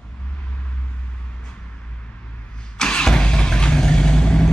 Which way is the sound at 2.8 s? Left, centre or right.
Left.